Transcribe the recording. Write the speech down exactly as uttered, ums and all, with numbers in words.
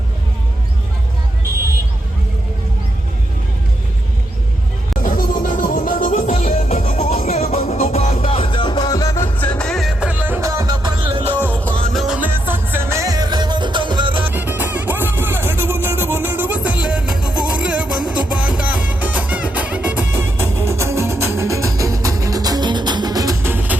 నడువు నడువు నడువు తల్లే నడువు రేవంతు బాట. ప్రజాపాలనొచ్చనే తెలంగాణ పల్లెలో బాణం సొచ్చనే రేవంతన్నరా. నడువు నడువు నడువు తల్లే నడువు రేవంతు బాట.